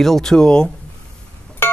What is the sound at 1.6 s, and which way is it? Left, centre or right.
Music, left.